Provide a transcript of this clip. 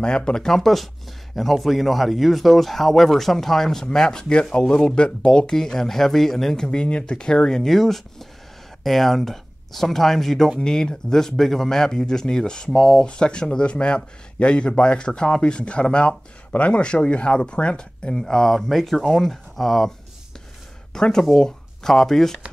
Map and a compass, and hopefully you know how to use those. However, sometimes maps get a little bit bulky and heavy and inconvenient to carry and use, and sometimes you don't need this big of a map. You just need a small section of this map. Yeah, you could buy extra copies and cut them out, but I'm going to show you how to print and make your own printable copies.